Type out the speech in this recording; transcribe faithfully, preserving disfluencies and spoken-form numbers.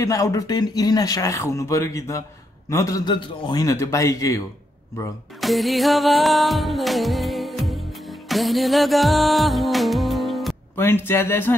Out of ten Irina Shayk हुनु पऱ्यो कि त, नत्र त होइन, त्यो बाइकै हो ब्रो। तेरी हवा में बहने लगा हूँ। पोइन्ट च्याजा छ।